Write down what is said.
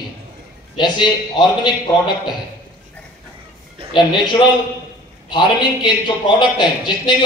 जैसे organic product है या नेचुरल फार्मिंग के जो प्रोडक्ट है, जितने भी।